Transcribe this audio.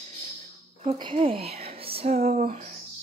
Okay, so.